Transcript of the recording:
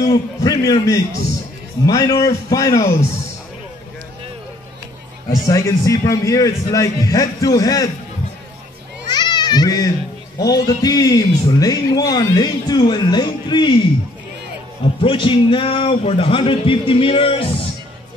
Premier Mix Minor Finals. As I can see from here, it's like head to head with all the teams, lane 1, lane 2, and lane 3. Approaching now for the 150 meters.